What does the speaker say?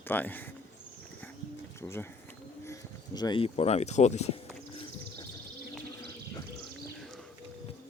Та й вже її пора відходить.